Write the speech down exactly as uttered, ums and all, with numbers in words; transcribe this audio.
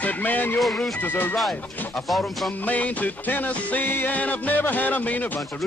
Said, man, your roosters are right. I fought 'em from Maine to Tennessee, and I've never had a meaner bunch of roosters.